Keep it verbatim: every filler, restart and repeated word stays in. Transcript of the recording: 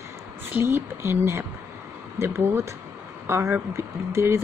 Sleep and nap, they both are, there is.